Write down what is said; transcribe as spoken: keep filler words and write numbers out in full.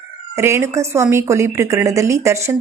ರೇಣುಕಾಸ್ವಾಮಿ ಕೊಲೆ ಪ್ರಕರಣದಲ್ಲಿ ದರ್ಶನ್.